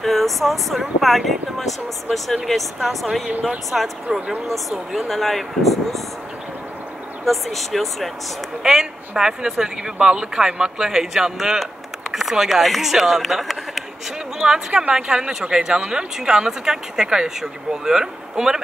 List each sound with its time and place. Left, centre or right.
0.0 s speech: centre
3.7 s speech: right
4.6 s speech: centre
7.2 s speech: centre
8.6 s speech: centre
13.3 s speech: centre
14.4 s speech: centre